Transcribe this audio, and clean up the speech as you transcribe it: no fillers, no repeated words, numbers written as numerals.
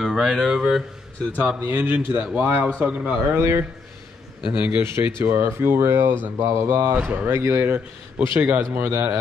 Go right over to the top of the engine to that Y I was talking about earlier, and then go straight to our fuel rails and blah, blah, blah, to our regulator. We'll show you guys more of that.